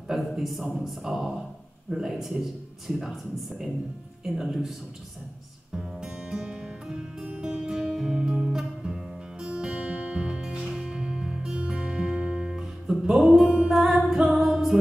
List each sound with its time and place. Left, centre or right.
0.4 s a man's voice: centre
5.8 s music: centre
9.5 s music: centre